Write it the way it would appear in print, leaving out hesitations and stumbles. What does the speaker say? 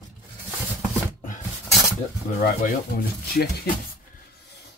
Yep, the right way up. We'll just check it.